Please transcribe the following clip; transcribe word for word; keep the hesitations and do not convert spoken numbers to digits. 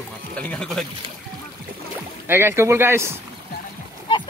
Telinga aku lagi. Eh guys, kumpul guys.